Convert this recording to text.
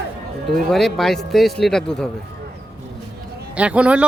দুইবারে 22-23 লিটার দুধ হবে। এখন হলো।